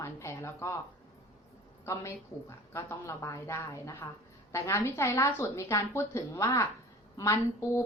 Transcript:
านแผลแล้วก็ ไม่ถูกอ่ะก็ต้องระบายได้นะคะ แต่งานวิจัยล่าสุดมีการพูดถึงว่ามันปู